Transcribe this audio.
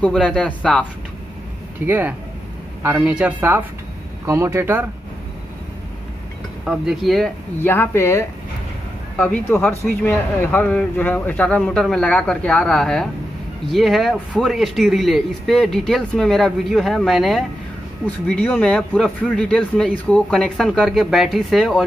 को बोला जाता है शाफ्ट, ठीक है, armature shaft, commutator. अब देखिए यहाँ पे अभी तो हर स्विच में, हर जो है स्टार्टर मोटर में लगा करके आ रहा है। ये है 4ST relay. इस पे डिटेल्स में मेरा वीडियो है, मैंने उस वीडियो में पूरा फुल डिटेल्स में इसको कनेक्शन करके बैटरी से और।